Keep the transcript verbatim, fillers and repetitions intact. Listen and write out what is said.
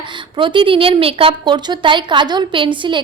প্রতিদিনের মেকআপ করছো, তাই কাজল, পেন্সিল।